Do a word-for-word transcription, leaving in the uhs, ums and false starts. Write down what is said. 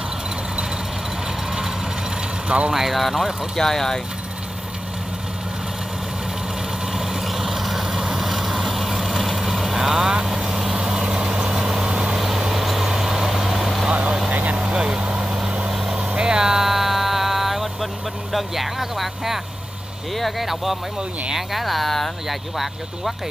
Độ con này là nói là khỏi chơi rồi. Đó. Rồi ôi chạy nhanh ghê. Cái uh, bên bên bên đơn giản á các bạn ha. Chỉ cái đầu bơm bảy mươi nhẹ cái là vài triệu bạc vô Trung Quốc thì.